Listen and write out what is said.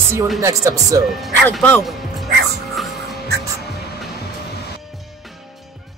See you in the next episode. Alec Baldwin.